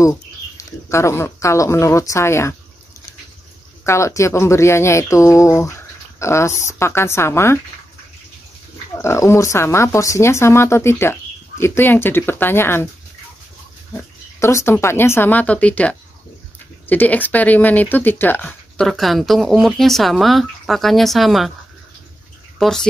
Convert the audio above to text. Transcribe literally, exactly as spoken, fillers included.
Kalau, kalau menurut saya, kalau dia pemberiannya itu eh, pakan sama, eh, umur sama, porsinya sama atau tidak, itu yang jadi pertanyaan. Terus tempatnya sama atau tidak. Jadi eksperimen itu tidak tergantung umurnya sama, pakannya sama, porsi.